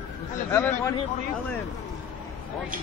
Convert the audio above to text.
Ellen, one here, please. Ellen.